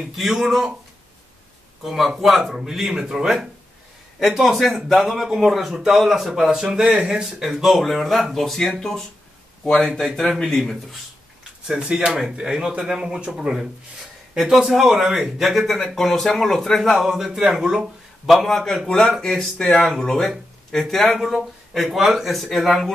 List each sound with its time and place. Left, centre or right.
0.1 s speech: centre
1.8 s speech: centre
11.8 s speech: centre
18.3 s speech: centre